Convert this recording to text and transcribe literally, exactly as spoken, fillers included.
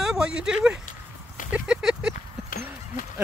What are you doing?